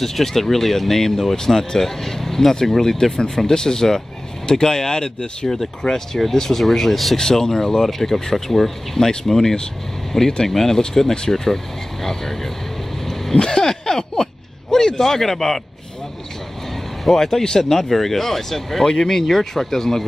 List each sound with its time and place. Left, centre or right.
0.0 s speech: centre
5.5 s speech: centre
7.2 s speech: centre
13.0 s vehicle: centre
13.4 s a sound: left
17.0 s speech: centre
17.4 s speech: centre